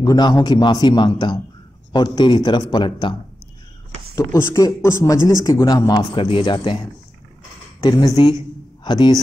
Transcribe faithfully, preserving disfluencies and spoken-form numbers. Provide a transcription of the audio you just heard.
गुनाहों की माफ़ी मांगता हूँ और तेरी तरफ पलटता हूँ, तो उसके उस मजलिस के गुनाह माफ़ कर दिए जाते हैं। तिरमिज़ी हदीस।